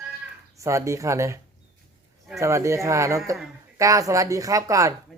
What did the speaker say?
สวัสดีค่ะเนี่ย สวัสดีค่ะน้องก้าวสวัสดีครับก่อน